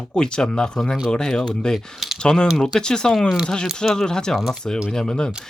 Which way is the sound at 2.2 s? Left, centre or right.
Left.